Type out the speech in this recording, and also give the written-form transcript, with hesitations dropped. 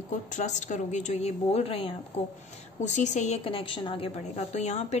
को ट्रस्ट करोगे, जो ये बोल रहे हैं आपको, उसी से ये कनेक्शन आगे बढ़ेगा। तो यहाँ पे।